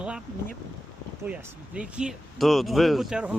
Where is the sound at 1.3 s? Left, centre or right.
Centre.